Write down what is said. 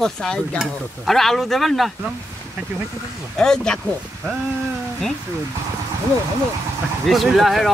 আরে আলু দেবেন না? এই দেখো। বিসমিল্লাহির।